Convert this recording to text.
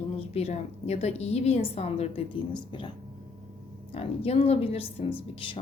Biri ya da iyi bir insandır dediğiniz biri. Yani yanılabilirsiniz bir kişi.